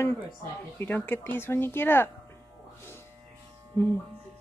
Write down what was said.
You don't get these when you get up.